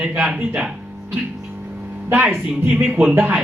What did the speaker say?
ในการที่จะ ได้สิ่งที่ไม่ควรได้